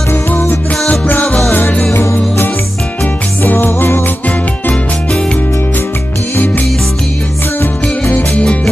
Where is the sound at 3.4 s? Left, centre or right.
Left.